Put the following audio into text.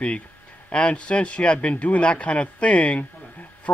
And since she had been doing that kind of thing for